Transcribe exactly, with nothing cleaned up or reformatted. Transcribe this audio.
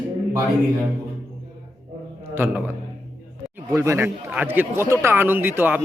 বাড়ি নীলারপুর। ধন্যবাদ। কি বলবেন, আজকে কতটা আনন্দিত?